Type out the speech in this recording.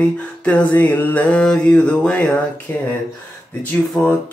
Does he love you the way I can? Did you forget?